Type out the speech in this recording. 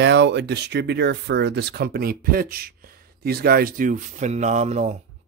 Now a distributor for this company, Pytch. These guys do phenomenal.